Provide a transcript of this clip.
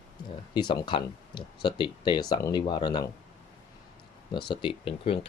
ที่สำคัญสติเตสังนิวารณัง สติเป็นเครื่อง